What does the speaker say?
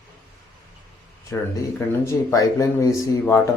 చూడండి, ఇక్కడ నుంచి పైప్ లైన్ వేసి వాటర్.